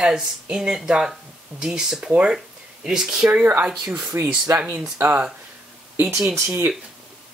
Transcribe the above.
Has init.d support. It is carrier IQ free, so that means AT&T.